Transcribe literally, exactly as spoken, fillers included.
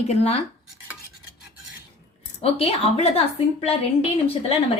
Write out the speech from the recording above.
பண்ணிக்கலாம். ஓகே, அவ்வளோதான். சிம்பிளாக ரெண்டே நிமிஷத்தில் நம்ம.